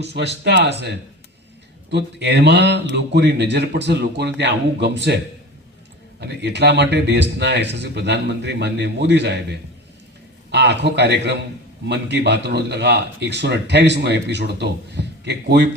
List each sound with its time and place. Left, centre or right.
0.0 s speech: right